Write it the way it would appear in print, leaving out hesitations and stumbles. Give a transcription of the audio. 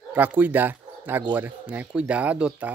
Para cuidar agora, né? Cuidar, adotar.